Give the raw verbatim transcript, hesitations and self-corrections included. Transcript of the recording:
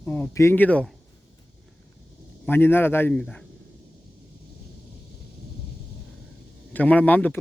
어, 비행기도 많이 날아다닙니다. 정말 마음도.